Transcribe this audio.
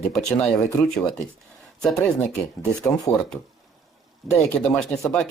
І починає викручуватись, це признаки дискомфорту. Деякі домашні собаки